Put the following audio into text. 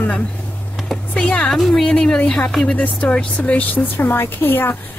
Them. So yeah, I'm really, really happy with the storage solutions from IKEA.